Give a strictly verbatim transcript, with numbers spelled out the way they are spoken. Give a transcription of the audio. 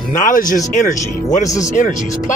Knowledge is energy. What is this energy? It's